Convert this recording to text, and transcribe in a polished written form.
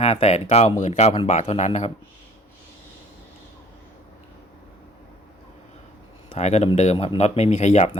599,000 บาทเท่านั้นนะครับ ท้ายก็เดิมๆครับน็อตไม่มีขยับนะ